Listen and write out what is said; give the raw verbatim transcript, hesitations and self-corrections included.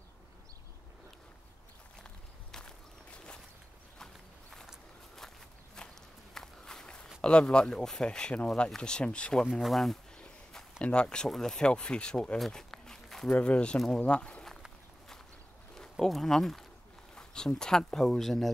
I love like little fish and all that. You just see them swimming around in like sort of the filthy sort of rivers and all that. Oh, hang on. Some tadpoles in there.